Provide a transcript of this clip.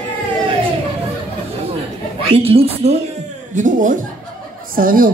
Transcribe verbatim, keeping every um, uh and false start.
It looks, no, you know what? Savio.